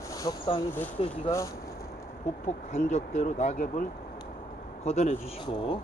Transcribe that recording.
적당히 멧돼지가 보폭 간격대로 낙엽을 걷어내 주시고.